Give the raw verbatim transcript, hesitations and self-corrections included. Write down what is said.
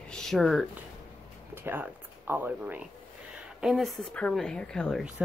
Shirt. Yeah, it's all over me. And this is permanent hair color, so.